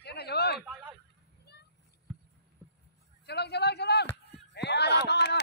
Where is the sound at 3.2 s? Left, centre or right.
Left.